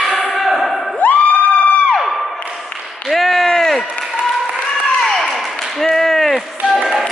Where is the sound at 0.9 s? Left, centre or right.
Left.